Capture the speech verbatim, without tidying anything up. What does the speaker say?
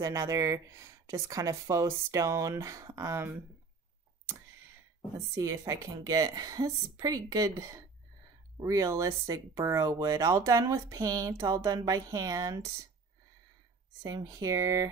Another just kind of faux stone. Um, let's see if I can get, it's pretty good realistic burrowood, all done with paint, all done by hand. Same here.